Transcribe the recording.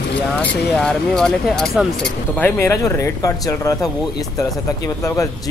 यहाँ से ये आर्मी वाले थे, असम से थे। तो भाई मेरा जो रेट कार्ड चल रहा था वो इस तरह से था कि मतलब अगर